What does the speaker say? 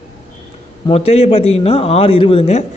மொத்த ஏரியா பார்த்தீங்கன்னா 620ங்க.